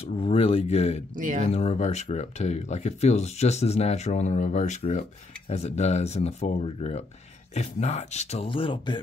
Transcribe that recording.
Really good in the reverse grip too. Like it feels just as natural in the reverse grip as it does in the forward grip. If not, just a little bit.